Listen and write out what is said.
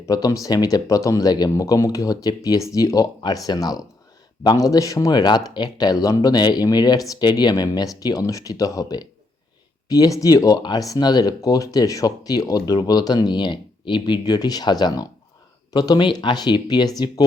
প্রথম সেমিতে প্রথম লেগে মুখোমুখি হচ্ছে পিএসজি ও আর্সেনাল। বাংলাদেশ সময় রাত 1টায় লন্ডনের এমিরেটস স্টেডিয়ামে ম্যাচটি অনুষ্ঠিত হবে। পিএসজি ও আর্সেনালের কোচদের শক্তি ও দুর্বলতা নিয়ে এই ভিডিওটি সাজানো। প্রথমেই আসি পিএসজি।